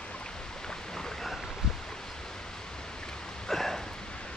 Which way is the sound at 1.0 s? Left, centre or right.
Centre.